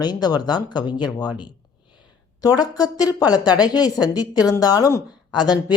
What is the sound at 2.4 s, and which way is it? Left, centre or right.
Speech, left.